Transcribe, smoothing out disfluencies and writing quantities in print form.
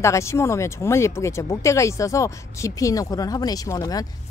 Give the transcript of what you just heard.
다가 심어 놓으면 정말 예쁘겠죠. 목대가 있어서 깊이 있는 그런 화분에 심어 놓으면.